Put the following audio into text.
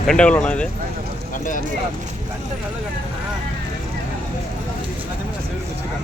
கண்டை எவ்வளோண்ணா இது? கண்டை 200.